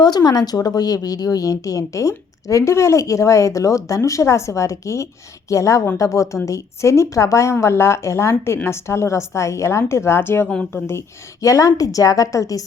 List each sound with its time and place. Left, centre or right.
0.1 s a woman's voice: left
11.3 s a woman's voice: left